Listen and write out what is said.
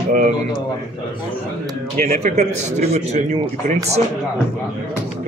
Njen efekat, tribut nju i princa.